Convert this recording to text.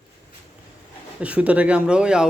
এই সুতাটাকে আমরা ওই।